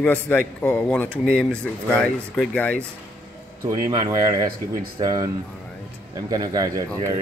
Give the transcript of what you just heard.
Give us like one or two names of guys, great guys. Tony Manuel, Heskey Winston, them kind of guys. Okay.